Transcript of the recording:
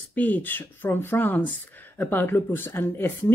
Speech from France about lupus and ethnicity.